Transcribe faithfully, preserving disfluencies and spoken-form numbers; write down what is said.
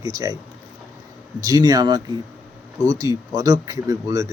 চাই, যিনি আমাকে প্রতি পদক্ষেপে বলে।